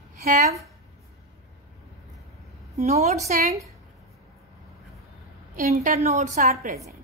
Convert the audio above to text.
Have nodes and internodes are present.